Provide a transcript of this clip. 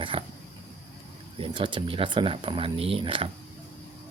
นะครับ เหรียญก็จะมีลักษณะประมาณนี้นะครับ